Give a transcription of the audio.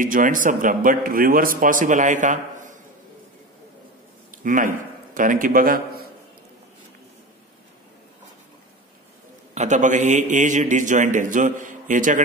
Disjoint subgraph. But reverse possible आहे का? नाही, कारण की बघा आता बघा, हे एज डिसजॉईंट आहे, जो याच्याकडे.